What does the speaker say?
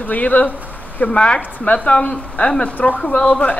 Geleden gemaakt met troggewelven.